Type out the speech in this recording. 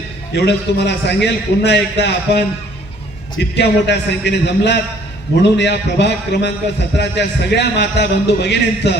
एवढंच तुम्हाला सांगेल. पुन्हा एकदा आपण इतक्या मोठ्या संख्येने जमलात म्हणून या प्रभाग क्रमांक 17च्या सगळ्या माता बंधू भगिनींचं.